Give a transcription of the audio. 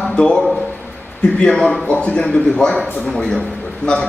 10 ppmৰ oxygen যদি হয়, তাতে মৰি যাব, নাথাকিব।